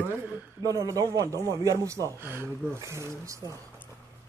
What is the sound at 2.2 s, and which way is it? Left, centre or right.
Speech, right.